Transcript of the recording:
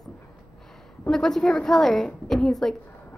I'm like, what's your favorite color? And he's like,